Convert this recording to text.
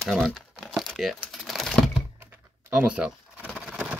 Come on. Yeah. Almost out.